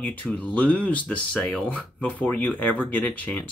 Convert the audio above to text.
You to lose the sale before you ever get a chance.